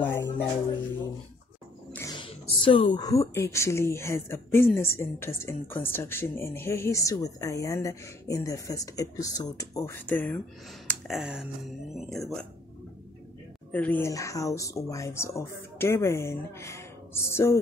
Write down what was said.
Winery. So, who actually has a business interest in construction in her history with Ayanda in the first episode of the Real Housewives of Durban? So